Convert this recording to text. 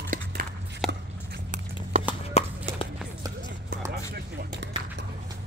1-6-1.